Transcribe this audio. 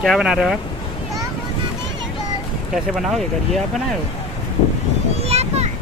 क्या बना रहे हो आप? कैसे बनाओगे घर? ये आप बनाए हो?